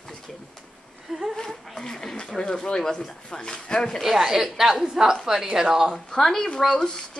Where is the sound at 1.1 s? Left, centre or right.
Centre.